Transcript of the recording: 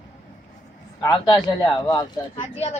આવતા છે લે, હવે આવતા છે. સાચી વાત.